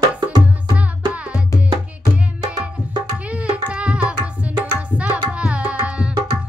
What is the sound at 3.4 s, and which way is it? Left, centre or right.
Music, centre.